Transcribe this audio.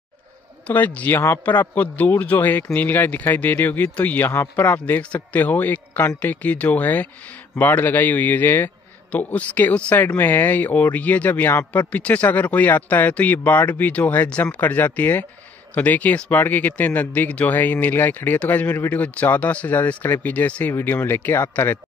तो गाइस यहाँ पर आपको दूर जो है एक नीलगाय दिखाई दे रही होगी। तो यहाँ पर आप देख सकते हो एक कांटे की जो है बाड़ लगाई हुई है, तो उसके उस साइड में है। और ये जब यहाँ पर पीछे से अगर कोई आता है तो ये बाड़ भी जो है जंप कर जाती है। तो देखिए इस बाड़ के कितने नज़दीक जो है ये नीलगाय खड़ी है। तो गाइस मेरी वीडियो को ज़्यादा से ज़्यादा सब्सक्राइब कीजिए, ऐसे ही वीडियो में लेके आता रहता।